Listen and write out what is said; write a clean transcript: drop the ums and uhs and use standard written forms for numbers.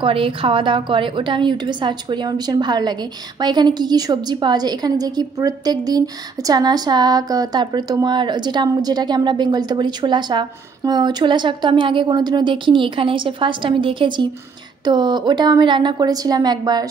করে, খাওয়া দাওয়া করে, ওটা আমি ইউটিউবে সার্চ করি, আমার ভীষণ ভালো লাগে। বা এখানে কী কী সবজি পাওয়া যায়, এখানে যে কি প্রত্যেক দিন চানা শাক, তারপরে তোমার যেটাকে আমরা বেঙ্গলিতে বলি ছোলা শাক, ছোলা শাক তো আমি আগে কোনো দিনও দেখিনি, এখানে এসে ফার্স্ট আমি দেখেছি। তো ওটাও আমি রান্না করেছিলাম একবার।